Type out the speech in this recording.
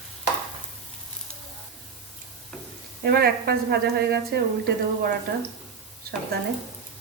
এবার এক পাশ ভাজা হয়ে গেছে, উল্টে দেবো বড়াটা সাবধানে।